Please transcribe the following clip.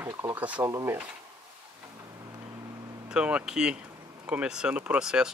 E a colocação do mesmo. Então aqui começando o processo.